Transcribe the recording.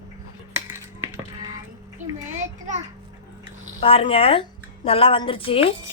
பாருங்க, நல்லா வந்துருச்சு.